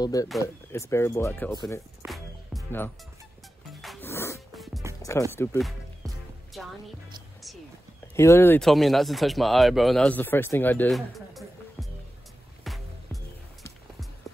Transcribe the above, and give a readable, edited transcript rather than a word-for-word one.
Little bit, but it's bearable. I can open it now. It's kind of stupid. Johnny 2. He literally told me not to touch my eye, bro, and that was the first thing I did.